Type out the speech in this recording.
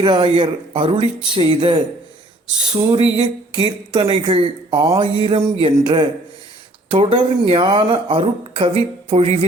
ராயர் அருளிச் செய்த சூரிய கீர்த்தனைகள் 1000 என்ற தொடர் ஞான அருட்கவிப் பொழிவில்.